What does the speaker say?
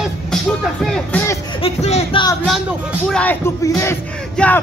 Puta, qué estrés, Estrés está hablando pura estupidez. Ya.